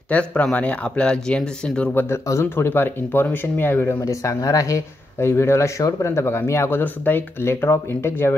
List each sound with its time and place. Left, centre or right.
0.1 s speech: left
2.5 s speech: left
4.0 s speech: left
5.2 s speech: left
6.8 s speech: left